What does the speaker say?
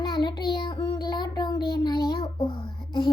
ล่ะรถโรงเรียนมาแล้ว โอ้